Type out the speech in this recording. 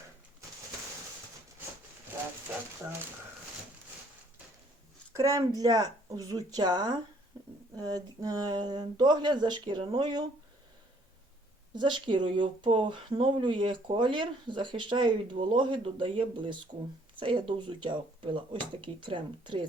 Так. Крем для взуття. Догляд за шкірою. Поновлює колір, захищає від вологи, додає блиску. Це я до взуття купила ось такий крем.